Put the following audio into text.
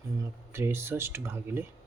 63 भागिले.